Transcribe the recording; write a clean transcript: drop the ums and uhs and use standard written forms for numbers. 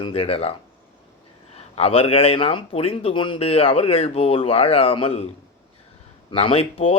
இருந்திடலாம். அவர்களை நாம் புரிந்து கொண்டு அவர்கள் போல் வாழாமல் நம்மைப்போல்.